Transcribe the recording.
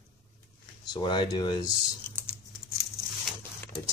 So what I do is I